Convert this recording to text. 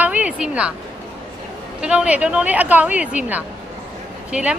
ကောင်ကြီးစီးမလား။တုံတုံလေးတုံတုံလေးအကောင်ကြီးစီးမလား။ရေလည်း။